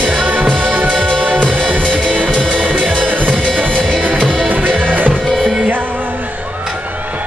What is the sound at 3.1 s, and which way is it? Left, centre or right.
Music, right.